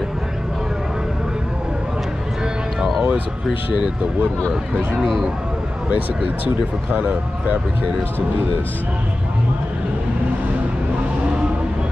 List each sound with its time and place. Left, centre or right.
3.7 s speech: right
6.9 s speech: right